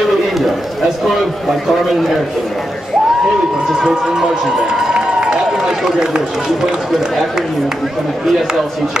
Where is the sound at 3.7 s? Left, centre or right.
Centre.